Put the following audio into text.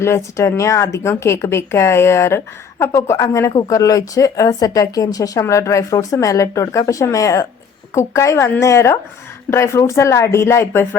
വെച്ചിട്ട് തന്നെയാണ് അധികം കേക്ക് ബേക്ക് ചെയ്യാറ്. അപ്പോൾ അങ്ങനെ കുക്കറിൽ ഒഴിച്ച് സെറ്റാക്കിയതിന് ശേഷം നമ്മൾ ഡ്രൈ ഫ്രൂട്ട്സ് മേലെ ഇട്ട് കൊടുക്കുക. പക്ഷെ കുക്കായി വന്നേരം ഡ്രൈ ഫ്രൂട്ട്സ് എല്ലാം അടിയിലായിപ്പോയി.